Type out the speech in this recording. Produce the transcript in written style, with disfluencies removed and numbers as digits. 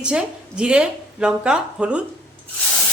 জিরে, লঙ্কা, হলুদ।